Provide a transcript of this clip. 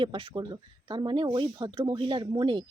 পাশ করলো। তার মানে ওই ভদ্র মহিলার মনে।